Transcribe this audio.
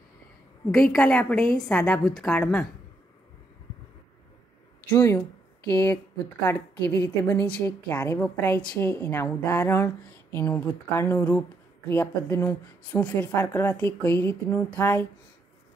ગઈકાલે આપણે સાદા ભૂતકાળમાં જોયું કે ભૂતકાળ કેવી રીતે બને છે, ક્યારે વપરાય છે, એના ઉદાહરણ, એનું ભૂતકાળનું રૂપ, ક્રિયાપદનું શું ફેરફાર કરવાથી કઈ રીતનું થાય.